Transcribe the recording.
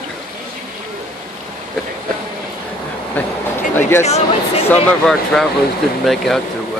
I guess some of our travelers didn't make out too well.